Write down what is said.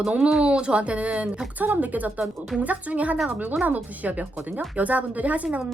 너무 저한테는 벽처럼 느껴졌던 동작 중에 하나가 물구나무 푸시업이었거든요. 여자분들이 하시는